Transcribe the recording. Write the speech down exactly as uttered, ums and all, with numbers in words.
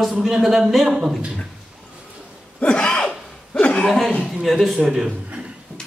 Bugüne kadar ne yapmadı ki? Şimdi ben her gittiğim yerde söylüyorum.